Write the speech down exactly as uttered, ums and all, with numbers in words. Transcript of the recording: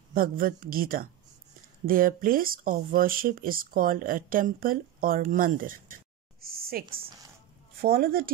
Bhagavad Gita. Their place of worship is called a temple or mandir. six. Follow the